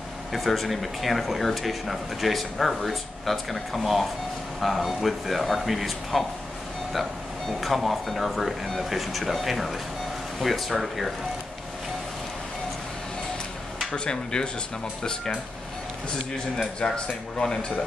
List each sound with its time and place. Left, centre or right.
0.3 s speech: centre
7.6 s speech: centre
13.9 s speech: left
16.8 s speech: left